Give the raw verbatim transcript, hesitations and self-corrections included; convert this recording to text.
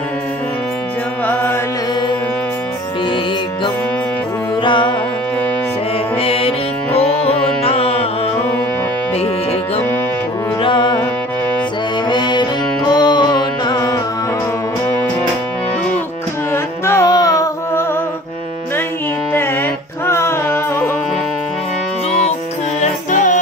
जवाल। बेगमपुरा शहर को नाम, बेगमपुरा शहर को नाम। दुख अंदोह नहीं ते खाओ, दुख।